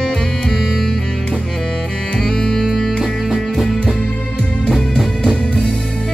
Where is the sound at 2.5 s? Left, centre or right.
Centre.